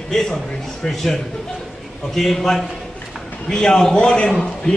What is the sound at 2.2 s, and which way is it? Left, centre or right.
A man's voice, centre.